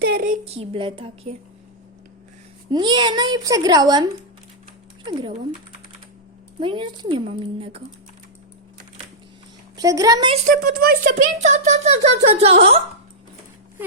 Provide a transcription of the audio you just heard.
Cztery kible takie. Nie, no i przegrałem. Przegrałem. Bo nic nie mam innego. Przegramy jeszcze po 25, co, co, co, co, co, co?